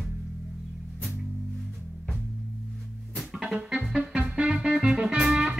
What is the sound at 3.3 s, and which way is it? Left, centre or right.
Music, centre.